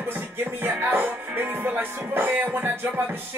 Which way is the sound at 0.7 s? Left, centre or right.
Right.